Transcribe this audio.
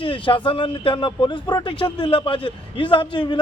शासनाने त्यांना police protection दिलं पाहिजे, हीच आमची.